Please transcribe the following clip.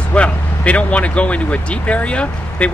Well. They don't want to go into a deep area. They